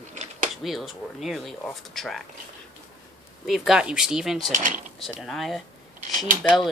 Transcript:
His wheels were nearly off the track. "We've got you, Stephen," said Anaya. She, Belle,